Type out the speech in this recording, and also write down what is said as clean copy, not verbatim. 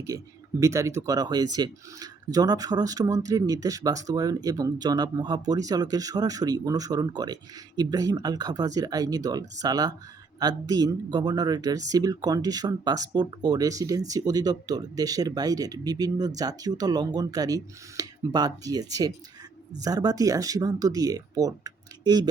থেকে বিতাড়িত করা হয়েছে। জনাব স্বরাষ্ট্রমন্ত্রীর নির্দেশ বাস্তবায়ন এবং জনাব মহাপরিচালকের সরাসরি অনুসরণ করে ইব্রাহিম আল খাফাজির আইনি দল সালাহ আদ-দ্বীন গভর্নরেটের civil condition, passport ও রেসিডেন্সি অধিদপ্তর দেশের বাইরের বিভিন্ন জাতীয়তা লঙ্ঘনকারী বাদ দিয়েছে। জারবাতিয়া সীমান্ত দিয়ে পোর্ট। এই।